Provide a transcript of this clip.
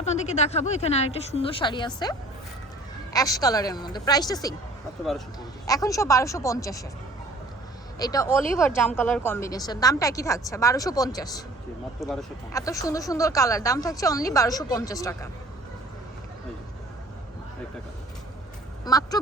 আপনাদেরকে দেখাবো, এখানে আরেকটা সুন্দর শাড়ি আছে অ্যাশ কালারের মধ্যে, প্রাইসটা সেম। মাত্র 1250। এখন সব 1250-এর। এটা অলিভ আর জাম কালার কম্বিনেশন, দামটা একই থাকছে 1250। জি, মাত্র 1250। এত সুন্দর সুন্দর কালার, দাম থাকছে অনলি 1250 টাকা। এই যে, একটা কালার। মাত্র।